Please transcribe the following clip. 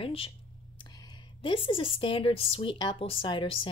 This is a standard sweet apple cider.